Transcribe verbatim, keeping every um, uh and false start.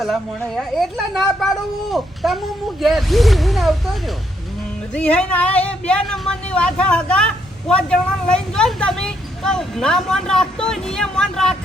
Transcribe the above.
ભલા મોણે યાર, એટલે ના પાડું હું તમે હું ઘેરથી રીહીને આવતો રહ્યો. હમ, રિહાઈને આયા એ બે નંબરની વાત છે હગા. પાંચ જણા લઈને જો ને તમે તો ના મન રાખતો હોય ને એ મન રાખ.